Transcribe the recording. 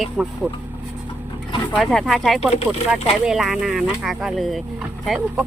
กๆมาขุด เพราะถ้าใช้คนขุดก็ใช้เวลานานนะคะ ก็เลยใช้อุป